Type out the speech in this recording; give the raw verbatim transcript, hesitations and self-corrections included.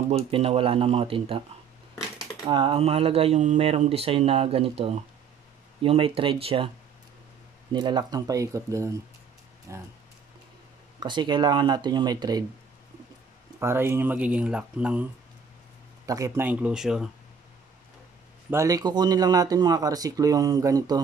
Ballpen na wala ng mga tinta. Ah, ang mahalaga yung merong design na ganito, yung may thread siya, nilalak ng paikot ganun. Yan. Kasi kailangan natin yung may thread para yun yung magiging lock ng takip na enclosure. Bale, kukunin lang natin mga karisiklo yung ganito.